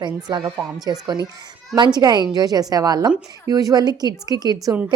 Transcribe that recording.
Friends లాగా form చేసుకొని మంచిగా ఎంజాయ్ చేసేవాళ్ళం. యూజువల్లీ కిడ్స్కి కిడ్స్ ఉంటే.